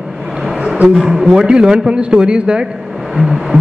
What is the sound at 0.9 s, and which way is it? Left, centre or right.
A man's voice, centre.